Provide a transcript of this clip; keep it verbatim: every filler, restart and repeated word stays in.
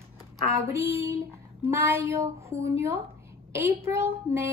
Abril, mayo, junio, April, May.